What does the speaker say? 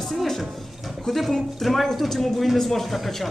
Сильніше. Ходи, тримай отут йому, бо він не зможе так качати.